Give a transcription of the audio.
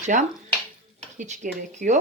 Hiç gerek yok.